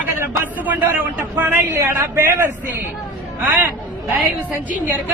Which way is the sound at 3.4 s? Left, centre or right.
Right.